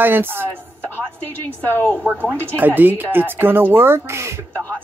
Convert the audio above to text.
Guidance. Hot staging. So we're going to take that I think it's gonna work. The hot